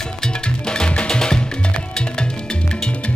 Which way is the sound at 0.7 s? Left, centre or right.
Left.